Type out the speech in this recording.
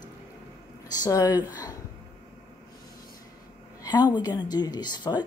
So how are we going to do this, folks?